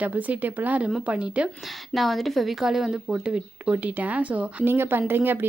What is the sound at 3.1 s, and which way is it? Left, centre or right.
Speech, centre.